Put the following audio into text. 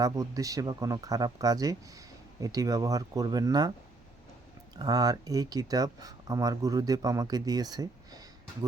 উদ্দেশ্যে বা কোনো খারাপ কাজে এটি ব্যবহার করবেন না। আর এই কিতাব আমার গুরুদেব আমাকে দিয়েছে।